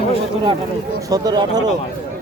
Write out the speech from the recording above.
17-18।